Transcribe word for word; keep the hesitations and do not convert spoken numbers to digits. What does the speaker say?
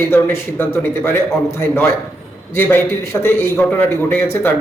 এই ধরনের সিদ্ধান্ত নিতে পারে, অন্যথায় নয়। যে ভাইটির সাথে এই ঘটনাটি ঘটে গেছে তার।